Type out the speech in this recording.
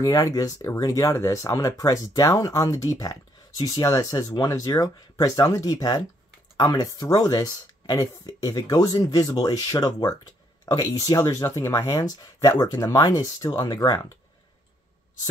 We're going to get out of this. I'm going to press down on the D-pad. So you see how that says 1 of 0? Press down the D-pad. I'm going to throw this, and if it goes invisible, it should have worked. Okay, you see how there's nothing in my hands? That worked, and the mine is still on the ground.